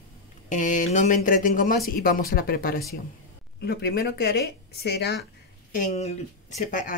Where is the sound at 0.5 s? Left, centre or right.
Left.